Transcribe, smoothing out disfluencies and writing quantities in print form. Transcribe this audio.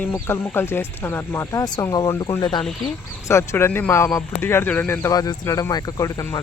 ముక్కలు ముక్కలు చేస్తున్నాను అనమాట. సో ఇంకా వండుకునే దానికి. సో అది చూడండి, మా బుడ్డిగాడు చూడండి ఎంత బాగా చూస్తున్నాడో, మా యొక్క కొడుకు అనమాట.